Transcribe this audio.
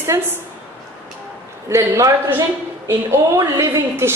Resistance للنيتروجين in all living.